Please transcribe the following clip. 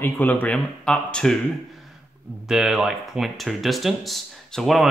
Equilibrium up to the like 0.2 distance. So what I want